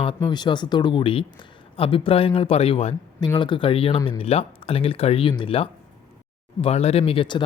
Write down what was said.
ആത്മവിശ്വാസത്തോടു കൂടി അഭിപ്രായങ്ങൾ പറയുവാൻ നിങ്ങൾക്ക് കഴിയണമെന്നില്ല, അല്ലെങ്കിൽ കഴിയുന്നില്ല. വളരെ മികച്ചതാ.